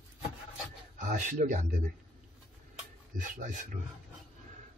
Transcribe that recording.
아, 실력이 안 되네. 이 슬라이스를.